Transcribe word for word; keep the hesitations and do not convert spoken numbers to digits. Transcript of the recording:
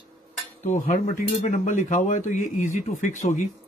तो हर मटेरियल पे नंबर लिखा हुआ है, तो ये easy to fix होगी।